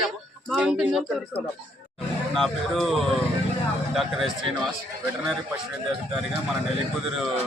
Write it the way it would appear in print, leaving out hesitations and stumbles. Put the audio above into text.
బాగుంటుందని కోరుకుంటున్నాను. నా పేరు doctor yes Srinivas, veterinary పశు వైద్యాధికారిగా మన నెల్లికుదురు.